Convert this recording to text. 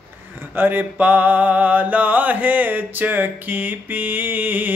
अरे पाला है चक्की।